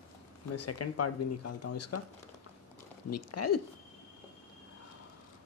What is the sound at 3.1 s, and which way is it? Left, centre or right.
Speech, left.